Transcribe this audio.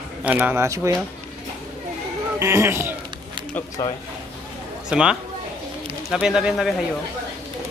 啊，拿去喂啊。哦，sorry。什么？那边还有。